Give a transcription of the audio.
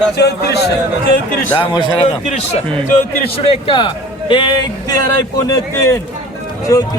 3400, 3400, 3400, 3400 টাকা। 1, 2, 2.5, 2.75, 34।